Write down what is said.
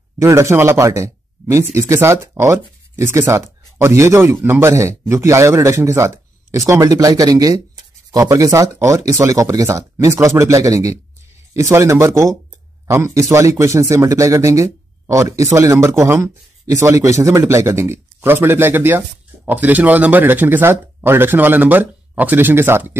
जो रिडक्शन वाला पार्ट है, मींस इसके साथ और इसके साथ, और ये जो नंबर है जो कि आया हुआ रिडक्शन के साथ, इसको हम मल्टीप्लाई करेंगे कॉपर के साथ और इस वाले कॉपर के साथ, means cross multiply करेंगे। इस वाले नंबर को हम इस वाली इक्वेशन से मल्टीप्लाई कर देंगे और इस वाले नंबर को हम इस वाली इक्वेशन से मल्टीप्लाई कर देंगे। क्रॉस मल्टीप्लाई कर दिया, ऑक्सीडेशन वाला नंबर रिडक्शन के साथ और रिडक्शन वाला नंबर ऑक्सीडेशन के साथ।